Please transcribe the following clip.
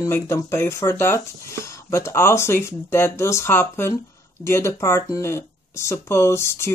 Make them pay for that. But also, if that does happen, the other partner supposed to.